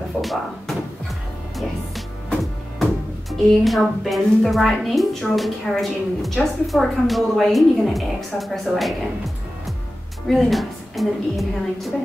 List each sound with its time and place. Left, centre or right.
0.2 s speech: centre
2.8 s music: centre
10.3 s music: centre